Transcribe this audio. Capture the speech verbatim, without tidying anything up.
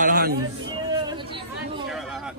Hands.